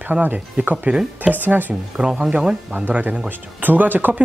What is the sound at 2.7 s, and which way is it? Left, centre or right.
Speech, right.